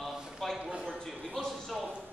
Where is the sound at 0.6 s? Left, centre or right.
Right.